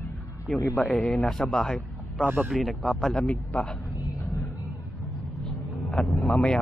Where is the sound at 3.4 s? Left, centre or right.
Left.